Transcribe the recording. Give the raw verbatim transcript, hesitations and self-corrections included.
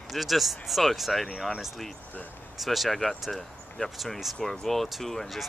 It's just so exciting, honestly. The, especially I got to the opportunity to score a goal too, and just.